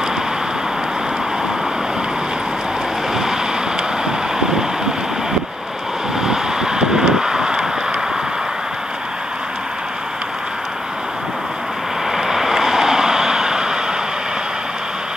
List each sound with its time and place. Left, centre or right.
4.0 s vehicle: centre
6.2 s vehicle: centre
12.1 s vehicle: centre